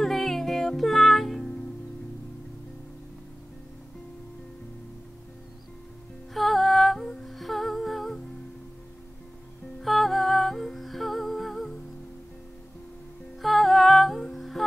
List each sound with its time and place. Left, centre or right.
0.0 s music: centre
6.3 s humming: centre
9.8 s humming: centre
13.4 s music: centre